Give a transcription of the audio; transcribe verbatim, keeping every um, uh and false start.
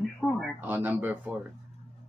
Four. Oh, number four.